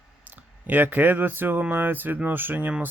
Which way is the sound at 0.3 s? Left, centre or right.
Right.